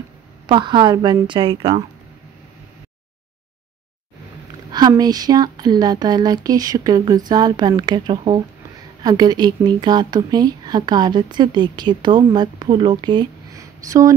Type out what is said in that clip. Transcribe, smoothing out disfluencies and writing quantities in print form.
पहाड़ बन जाएगा। हमेशा अल्लाह ताला के शुक्रगुज़ार बनकर रहो। अगर एक निगाह तुम्हें हकारत से देखे तो मत भूलो कि 100।